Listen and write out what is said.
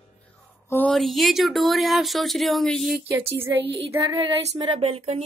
और ये जो डोर है, आप सोच रहे होंगे ये क्या चीज़ है, ये इधर है गाइस मेरा बालकनी।